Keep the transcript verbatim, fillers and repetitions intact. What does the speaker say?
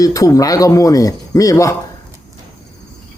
ทุ่มหลายกว่าหมู่นี่ มีบ่?